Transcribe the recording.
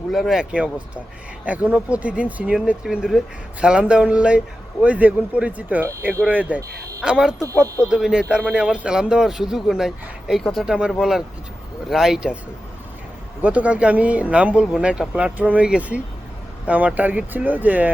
ওগুলারও একই অবস্থা। এখনও প্রতিদিন সিনিয়র নেতৃবৃন্দরে সালাম দেওয়ার লাই ওই যেগুন পরিচিত এগুলোই দেয়। আমার তো পদ পদবি নেই, তার মানে আমার সালাম দেওয়ার সুযোগও নাই। এই কথাটা আমার বলার কিছু রাইট আছে। গতকালকে আমি নাম বলবো না, একটা প্ল্যাটফর্মে গেছি। আমার টার্গেট ছিল যে